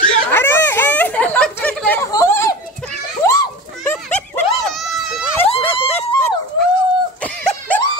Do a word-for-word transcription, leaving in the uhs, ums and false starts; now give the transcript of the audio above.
अरे।